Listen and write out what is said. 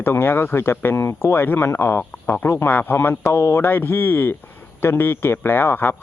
ตรงนี้ก็คือจะเป็นกล้วยที่มันออกลูกมาพอมันโตได้ที่จนดีเก็บแล้วครับ